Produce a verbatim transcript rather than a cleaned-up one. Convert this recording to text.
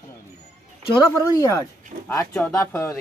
चौदह फरवरी है आज। आज चौदह फरवरी।